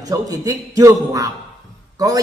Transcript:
Số chi tiết chưa phù hợp, có.